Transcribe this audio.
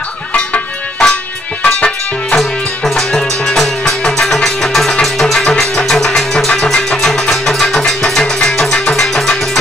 (no speech)